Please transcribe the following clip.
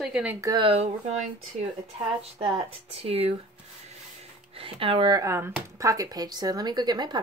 We're going to attach that to our pocket page. So let me go get my pocket.